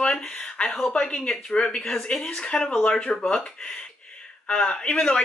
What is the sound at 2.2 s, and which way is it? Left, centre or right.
Speech, left.